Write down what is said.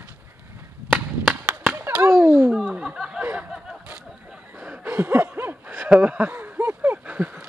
Ouh. Ça va?